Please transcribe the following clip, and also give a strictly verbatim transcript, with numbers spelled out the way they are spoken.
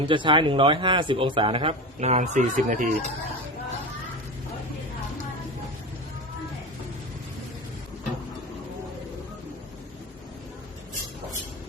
ผมจะใช้ หนึ่งร้อยห้าสิบ องศานะครับ นาน สี่สิบ นาที